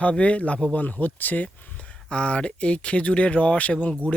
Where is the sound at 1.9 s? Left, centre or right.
Centre.